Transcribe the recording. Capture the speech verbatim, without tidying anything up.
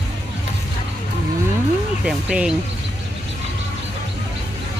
อืมเสียงเพลง